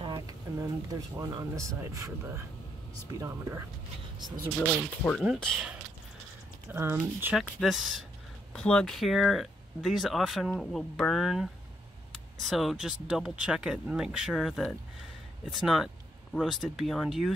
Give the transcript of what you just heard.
And then there's one on this side for the speedometer. So those are really important. Check this plug here. These often will burn, so just double check it and make sure that it's not roasted beyond use.